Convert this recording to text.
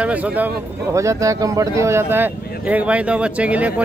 में सौदा हो जाता है, कम बढ़ती हो जाता है। एक भाई दो बच्चे के लिए।